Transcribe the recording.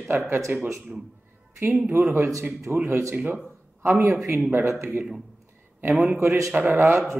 তার কাছে বসলুম। ফিন ঢুল হয়েছিল, আমিও ফিন বেড়াতে গেলুম। এমন করে সারা রাত।